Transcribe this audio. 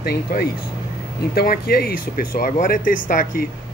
Atento a isso. Então aqui é isso, pessoal. Agora é testar aqui.